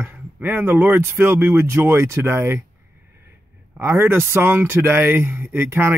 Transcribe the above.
Man, the Lord's filled me with joy today. I heard a song today. It kind of